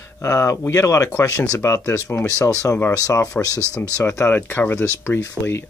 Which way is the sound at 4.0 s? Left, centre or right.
Left.